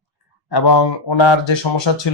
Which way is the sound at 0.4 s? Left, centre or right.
Left.